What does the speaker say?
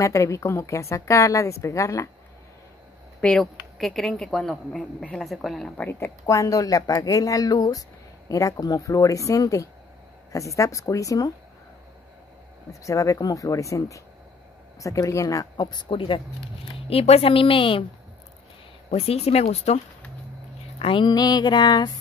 Me atreví como que a sacarla, despegarla. Pero, ¿qué creen que cuando me dejé hacer con la lamparita? Cuando le apagué la luz, era como fluorescente. O sea, si está oscurísimo, se va a ver como fluorescente. O sea, que brilla en la oscuridad. Y pues a mí me... Pues sí, sí me gustó. Hay negras.